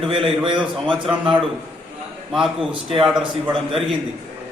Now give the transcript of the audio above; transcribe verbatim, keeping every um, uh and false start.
రెండు వేల ఇరవై ఐదో సంవత్సరం నాడు మాకు స్టే ఆర్డర్స్ ఇవ్వడం జరిగింది.